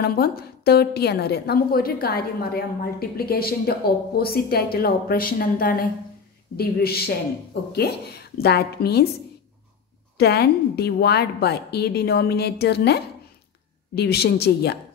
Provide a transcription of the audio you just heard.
കാണുമ്പോൾ 30 എന്നറിയാം. നമുക്കൊരു കാര്യം അറിയാം, മൾട്ടിപ്ലിക്കേഷന്റെ ഓപ്പോസിറ്റ് ആയിട്ടുള്ള ഓപ്പറേഷൻ എന്താണ്? Division. Okay, that means 10 divide by ഈ ഡിനോമിനേറ്ററിനെ ഡിവിഷൻ ചെയ്യുക.